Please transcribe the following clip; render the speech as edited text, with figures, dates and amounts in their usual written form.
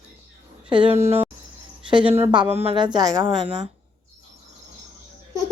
সেজন্য বাবা মারা জায়গা হয় না।